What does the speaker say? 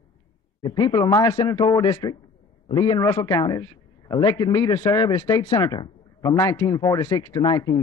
The people of my senatorial district, Lee and Russell counties, elected me to serve as state senator from 1946 to